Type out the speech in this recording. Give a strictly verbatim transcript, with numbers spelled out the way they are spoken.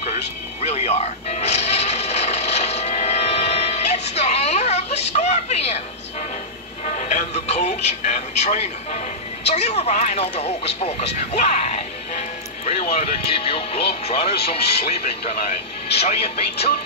Really are. It's the owner of the Scorpions. And the coach and the trainer. So you were behind all the hocus pocus. Why? We wanted to keep you Globetrotters from sleeping tonight. So you'd be too